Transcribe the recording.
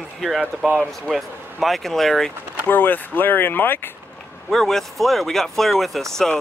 Here at the Bottoms with Mike and Larry. We're with Larry and Mike. We're with Flair. We got Flair with us. So.